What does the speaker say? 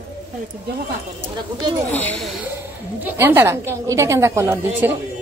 ଏନ୍ତାଟା, ଇଟା କେନ୍ତା କଲର ଦେଇଛେ ରେ?